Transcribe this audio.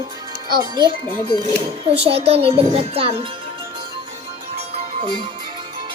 ออกดิเดี๋ยวให้ดูหนูใช้ตัวนี้เป็นประจำ ผม